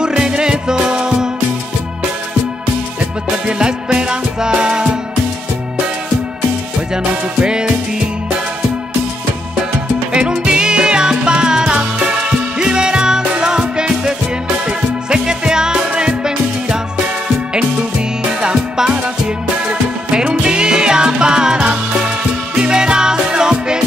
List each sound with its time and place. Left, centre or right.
0.0 s music: right
3.4 s music: right
7.0 s music: right
10.1 s music: right
18.4 s music: right